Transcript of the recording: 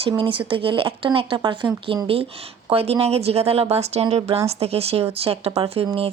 সে মিনিসোতে গেলে একটা না একটা পারফিউম কিনবেই। কয়দিন আগে জিগাতলা বাস স্ট্যান্ডের ব্রাঞ্চ থেকে সে হচ্ছে একটা পারফিউম নিয়ে।